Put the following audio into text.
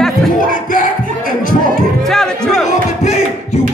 Poured it back and drunk it. Tell the truth. The other day, you